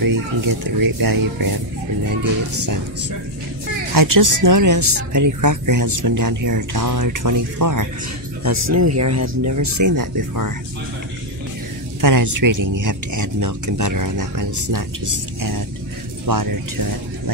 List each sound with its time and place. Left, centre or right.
0.0 s speech: right
3.9 s speech: right
12.0 s speech: right